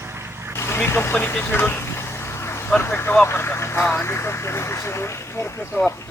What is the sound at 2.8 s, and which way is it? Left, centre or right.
Speech, left.